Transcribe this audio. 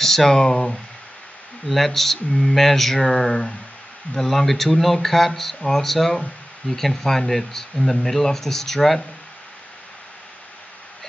So let's measure the longitudinal cut also. You can find it in the middle of the strut.